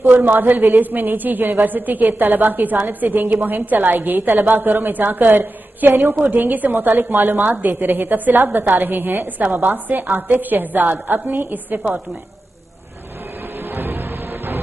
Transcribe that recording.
Model village में निजी university के तलबा की जानिब से डेंगू मुहिम चलाई गई। तलबा घरों में जाकर शहरियों को डेंगू से मुतालिक मालूमात देते रहे। तफसीलात बता रहे हैं इस्लामाबाद से आतिफ शहजाद अपनी इस रिपोर्ट में।